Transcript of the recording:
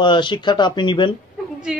শিক্ষাটা আপনি নেবেন। জি।